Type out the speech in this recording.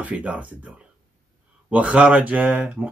في إدارة الدولة، وخرج.